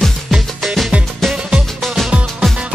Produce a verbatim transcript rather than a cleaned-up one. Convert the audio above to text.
(no speech)